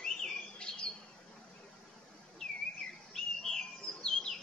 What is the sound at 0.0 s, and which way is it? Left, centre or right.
Bird, centre.